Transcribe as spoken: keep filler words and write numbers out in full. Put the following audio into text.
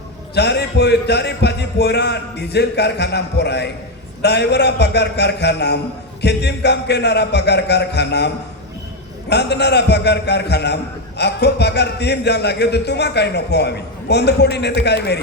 चारी पोय चारी पाची पोयरा डिझेल कारखाना पोराय, ड्रायव्हरा पगार कारखानाम, खेतीम काम करणारा पगार कारखानाम, रांधणारा पगार कारखानाम, आखो पगार तीम ज्या लागे तर तुम्हा काही नको हवी बंद पडी नाही तर काय वेरी.